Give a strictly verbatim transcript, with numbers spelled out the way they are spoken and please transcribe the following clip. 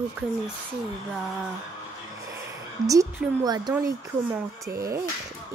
Vous connaissez, bah, dites-le moi dans les commentaires.